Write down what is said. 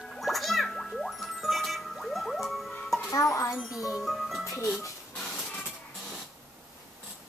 Now I'm being a pig.